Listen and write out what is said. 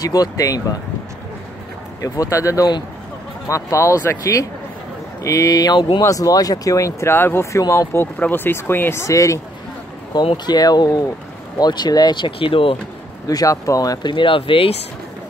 De Gotemba. Eu vou estar dando uma pausa aqui e em algumas lojas que eu entrar eu vou filmar um pouco para vocês conhecerem como que é o outlet aqui do Japão. É a primeira vez.